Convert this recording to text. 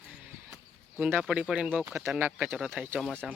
ગુંદા પડી પડીને બહુ ખતરનાક કચરો થાય ચોમાસામાં.